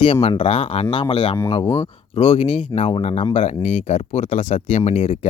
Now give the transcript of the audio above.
சத்தியம் பண்ணுறான். அண்ணாமலை அம்மாவும், ரோகிணி நான் உன்னை நம்புகிறேன், நீ கற்பூரத்தில் சத்தியம் பண்ணியிருக்க.